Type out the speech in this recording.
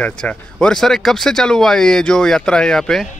अच्छा। और सर, कब से चालू हुआ है ये जो यात्रा है यहाँ पे?